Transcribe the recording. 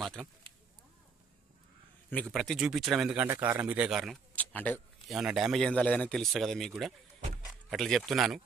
మాత్రం మీకు ప్రతి చూపించడం ఎందుకంటే కారణం ఇదే కారణం. అంటే ఏమైనా డ్యామేజ్ అయిందా లేదని తెలుస్తుంది కదా మీకు కూడా, అట్లా చెప్తున్నాను.